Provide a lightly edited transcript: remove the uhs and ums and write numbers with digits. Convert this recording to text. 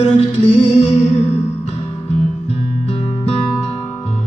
Mørkt liv.